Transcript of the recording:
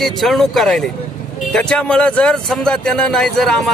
छळणूक करायले. त्याच्यामुळं जर समजा त्यांना नाही जर आम्हाला.